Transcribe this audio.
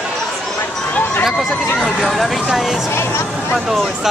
Una cosa que se me olvidó hablar ahorita es cuando estaba